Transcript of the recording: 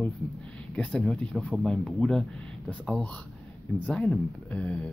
Gestern hörte ich noch von meinem Bruder, dass auch in seinem